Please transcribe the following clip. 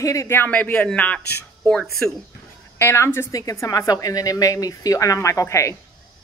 Hit it down maybe a notch or two. And I'm just thinking to myself, and then it made me feel, and I'm like, okay.